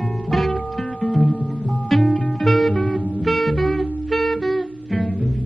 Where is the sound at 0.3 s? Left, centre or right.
Centre.